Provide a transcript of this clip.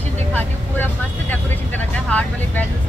दिखाती हूँ, पूरा मस्त डेकोरेशन कर रखा है, हार्ट वाले बैलून।